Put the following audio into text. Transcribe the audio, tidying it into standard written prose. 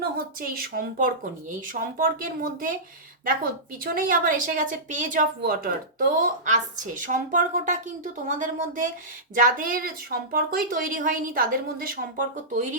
হচ্ছে এই সম্পর্ক নিয়ে। এই সম্পর্কের মধ্যে দেখো পিছনেই আবার এসে গেছে page of water, তো আসছে সম্পর্কটা কিন্তু তোমাদের মধ্যে যাদের সম্পর্কই তৈরি হয়নি তাদের মধ্যে সম্পর্ক তৈরি।